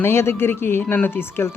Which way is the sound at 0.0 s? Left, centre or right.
Left.